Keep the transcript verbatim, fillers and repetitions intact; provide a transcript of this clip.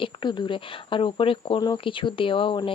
একটু দূরে, আর ওপরে কোনো কিছু দেওয়াও নেই।